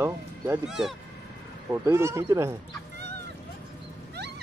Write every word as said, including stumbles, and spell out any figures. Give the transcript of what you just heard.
क्या दिक्कत, फोटो ही तो खींच रहे हैं।